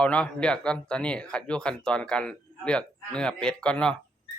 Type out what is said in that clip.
เอาเนาะเลือกก่อนตอนนี้อยู่ขั้นตอนการเลือกเนื้อเป็ดก่อนเนาะ